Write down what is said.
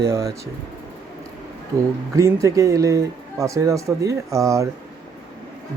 দেওয়া আছে। তো গ্রিন থেকে এলে পাশের রাস্তা দিয়ে, আর।